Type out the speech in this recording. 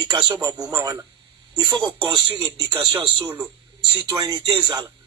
Éducation baboma wana, il faut koconstruire éducation ya solo, citoyenneté ezala.